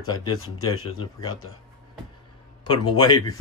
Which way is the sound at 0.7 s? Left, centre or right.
Left.